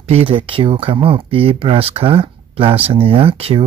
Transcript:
P leh Q kha maw, P brush kha plus a ni a, Q.